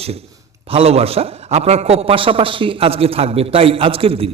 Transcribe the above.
ভালোবাসা আপনার খুব পাশাপাশি আজকে থাকবে। তাই আজকের দিন।